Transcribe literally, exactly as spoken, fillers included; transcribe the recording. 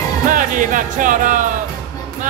마지막처럼.